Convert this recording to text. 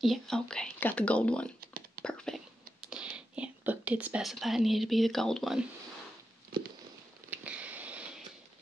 Yeah, okay. Got the gold one. Perfect. Yeah, book did specify it needed to be the gold one.